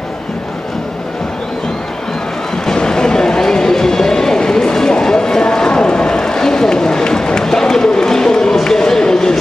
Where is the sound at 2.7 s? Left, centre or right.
Centre.